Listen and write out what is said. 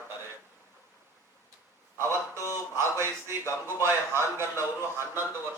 ಮಾಡ್ತಾರೆ. ಅವತ್ತು ಭಾಗವಹಿಸಿ ಗಂಗೂಬಾಯಿ ಹಾನಗಲ್ ಅವರು 11 ವರ್ಷ.